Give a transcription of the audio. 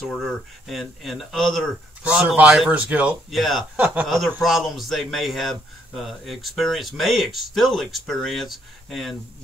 Disorder and other problems. Survivor's guilt. Yeah, other problems they may have experienced, may still experience, and